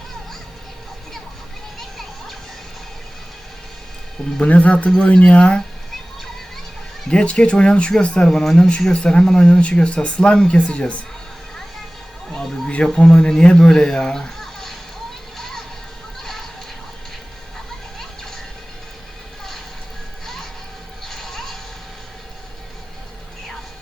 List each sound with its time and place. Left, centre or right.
4.4 s speech: left
7.1 s speech: centre
12.3 s music: centre
12.8 s speech: centre
20.2 s music: centre